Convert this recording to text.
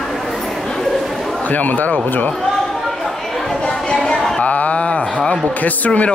그냥 한번 따라가 보죠. 뭐 guest room이라고.